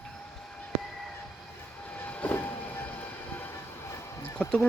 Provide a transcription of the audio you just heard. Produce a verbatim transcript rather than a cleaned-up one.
কতগুলো?